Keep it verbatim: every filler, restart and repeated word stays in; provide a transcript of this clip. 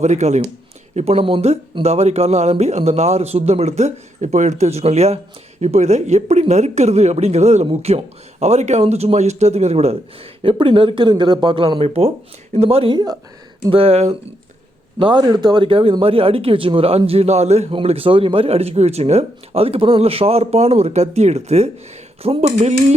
அவரைக்காலையும் இப்போ நம்ம வந்து இந்த அவரைக்காயெல்லாம் அலம்பி அந்த நார் சுத்தம் எடுத்து இப்போ எடுத்து வச்சுருக்கோம் இல்லையா? இப்போ இதை எப்படி நறுக்கிறது அப்படிங்கிறது அதில் முக்கியம். அவரைக்காய் வந்து சும்மா இஷ்டத்துக்கு இருக்கக்கூடாது. எப்படி நறுக்கிறதுங்கிறத பார்க்கலாம் நம்ம. இப்போது இந்த மாதிரி இந்த நார் எடுத்த அவரைக்காவை இந்த மாதிரி அடுக்கி வச்சுங்க. ஒரு அஞ்சு நாலு உங்களுக்கு சௌகரியம் மாதிரி அடுக்கி வச்சுங்க. அதுக்கப்புறம் நல்லா ஷார்ப்பான ஒரு கத்தி எடுத்து ரொம்ப மெல்லி.